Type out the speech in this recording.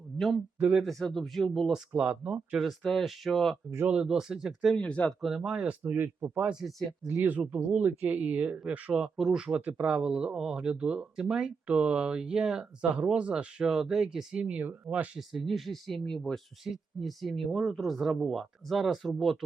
Днем дивитися до бджіл було складно через те, що бджоли досить активні, взятку немає, снують по пасіці, лізуть у вулики, і якщо порушувати правила огляду сімей, то є загроза, що деякі сім'ї, ваші сильніші сім'ї або сусідні сім'ї можуть розграбувати. Зараз роботу